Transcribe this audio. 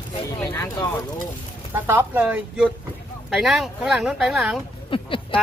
ไปนั่งก่อนลูก stop เลยหยุดไปนั่งข้างหลังนู้นไปข้างหลัง